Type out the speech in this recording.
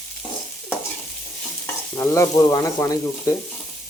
நல்லா இப்போ ஒரு வணக்கு வணக்கி விட்டு.